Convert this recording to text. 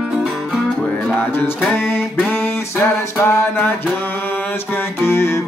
Well, I just can't be satisfied, and I just can't keep.